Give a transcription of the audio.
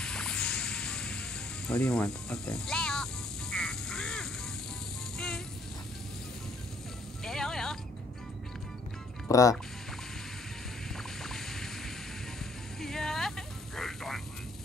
What do you want? Okay. Bruh.